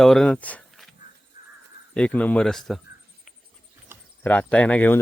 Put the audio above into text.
वातावरणच एक नंबर असतं. तर आता यांना घेऊन.